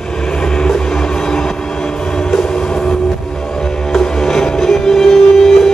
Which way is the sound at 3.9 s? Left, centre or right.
Centre.